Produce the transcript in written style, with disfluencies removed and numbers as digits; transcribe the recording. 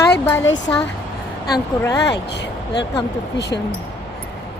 Hi, balay sa Anchorage. Welcome to Fisherman.